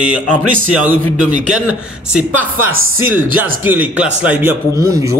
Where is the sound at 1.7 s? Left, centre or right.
Centre.